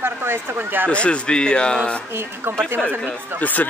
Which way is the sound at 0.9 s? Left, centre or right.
Centre.